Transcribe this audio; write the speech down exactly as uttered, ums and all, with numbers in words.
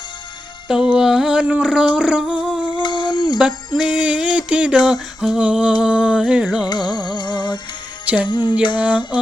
ตะวันร้อนร้อนบัดนี้ที่ดอยลอดฉันยัง